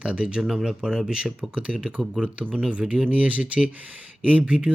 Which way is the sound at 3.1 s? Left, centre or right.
Right.